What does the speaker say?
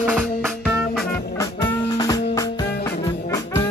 (no speech)